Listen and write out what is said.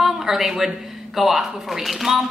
Or they would go off before we ate them all.